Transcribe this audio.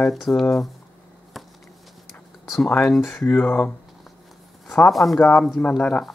Zum einen für Farbangaben, die man leider